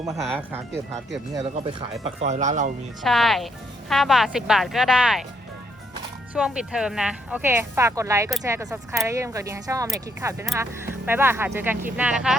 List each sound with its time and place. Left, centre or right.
0.0 s speech: centre
1.3 s speech: centre
3.0 s speech: centre
6.3 s speech: centre